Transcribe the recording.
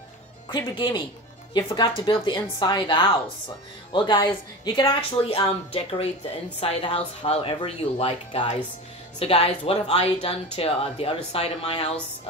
Kreepy Gaming, you forgot to build the inside of the house. Well, guys, you can actually decorate the inside of the house however you like, guys. So, guys, what have I done to the other side of my house?